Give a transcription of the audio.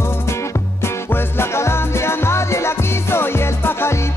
Pues la calandria nadie la quiso y el pajarito.